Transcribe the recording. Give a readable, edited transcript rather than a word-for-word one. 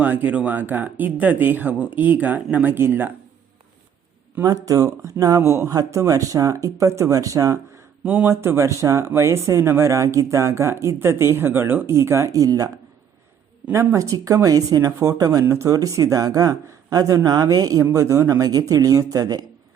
ಆಗಿರುವಾಗ ಇದ್ದ ದೇಹವು ಈಗ ನಮಗಿಲ್ಲ. ಮತ್ತು ನಾವು 10 ವರ್ಷ, 20 ವರ್ಷ, 30 ವರ್ಷ ವಯಸ್ಸಿನವರಾಗಿದ್ದಾಗ ಇದ್ದ ದೇಹಗಳು ಈಗ ಇಲ್ಲ. ನಮ್ಮ ಚಿಕ್ಕ ವಯಸ್ಸಿನ ಫೋಟೋವನ್ನು ತೋರಿಸಿದಾಗ ಅದು ನಾವೇ ಎಂಬುದು ನಮಗೆ ತಿಳಿಯುತ್ತದೆ.